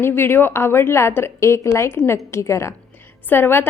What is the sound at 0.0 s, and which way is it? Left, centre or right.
A woman's voice, left.